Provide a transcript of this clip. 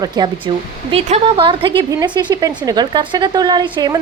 പ്രഖ്യാപിച്ചു. വിധവ, വാർദ്ധക്യ, ഭിന്നശേഷി പെൻഷനുകൾ, കർഷക തൊഴിലാളി ക്ഷേമ.